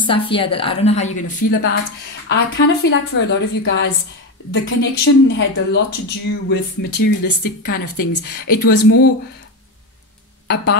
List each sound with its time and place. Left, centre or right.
0.0 s a woman's voice: centre
10.5 s speech: left